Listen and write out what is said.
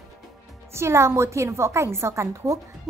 Chỉ là một thiên võ cảnh do cắn thuốc.